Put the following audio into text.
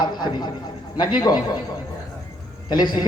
করি নাকি গো? তাহলে।